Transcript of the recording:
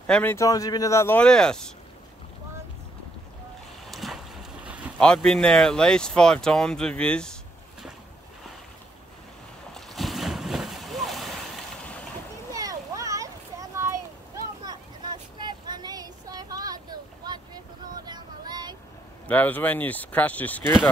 How many times have you been to that lighthouse? Once. I've been there at least 5 times with yous. I've been there once and I scraped my knee so hard the blood dripping all down my leg. That was when you crushed your scooter.